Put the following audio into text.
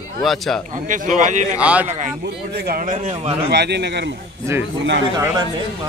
वो अच्छा, तो आज शिवाजी नगर में जी गार्डन है। जी। गार्डन है।